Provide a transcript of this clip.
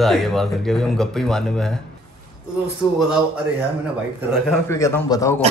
आगे बात करके अभी हम गप्पे ही मारने में हैं। तो दोस्तों बताओ, अरे यार मैंने वाइट कर रखा है, फिर कहता हूँ बताओ कौन।